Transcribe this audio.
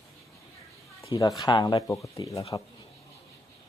ทีละข้างได้ปกติแล้วครับ